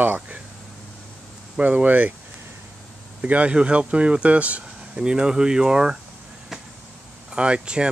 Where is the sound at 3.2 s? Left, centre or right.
Right.